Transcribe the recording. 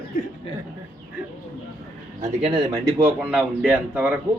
అందుకని అది మండిపోకుండా ఉండేంతవరకు.